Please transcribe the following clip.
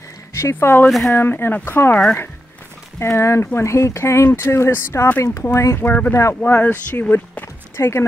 She followed him in a car, and when he came to his stopping point, wherever that was, she would take him.